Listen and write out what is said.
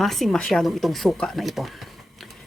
Maasim masyadong itong suka na ito.